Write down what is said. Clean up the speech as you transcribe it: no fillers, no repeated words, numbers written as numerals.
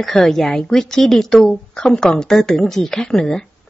Khờ dại quyết chí đi tu, không còn tơ tưởng gì khác nữa.